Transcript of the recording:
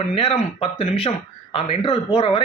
மணி நேரம் 10 நிமிஷம் அந்த இன்டர்வல் போகிற வரை.